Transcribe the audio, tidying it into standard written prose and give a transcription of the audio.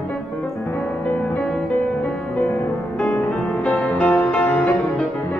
(no speech)